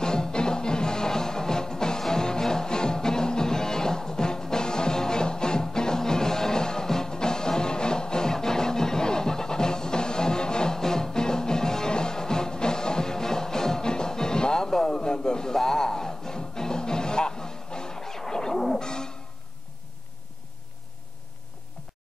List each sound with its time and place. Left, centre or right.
0.0 s music: centre